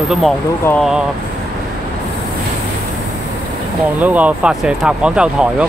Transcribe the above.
都望到個發射塔廣州台嗰。